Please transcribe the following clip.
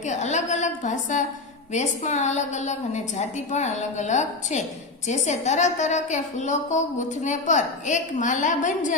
કે અલગ અલગ ભાષા, વેશ પણ અલગ અલગ અને જાતિ પણ અલગ અલગ છે. जैसे तरह तरह के फूलों को गूंथने पर एक माला बन.